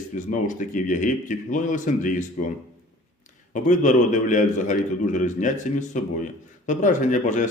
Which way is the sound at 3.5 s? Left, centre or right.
Left.